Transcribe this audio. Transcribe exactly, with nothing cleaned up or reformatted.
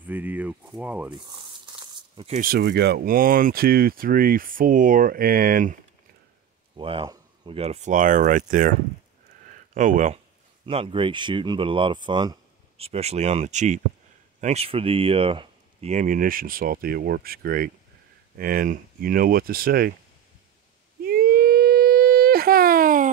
Video quality. Okay, so we got one, two, three, four, and wow, we got a flyer right there. Oh well, not great shooting, but a lot of fun, especially on the cheap. Thanks for the, uh, the ammunition, Salty. It works great. And you know what to say. Yeehaw!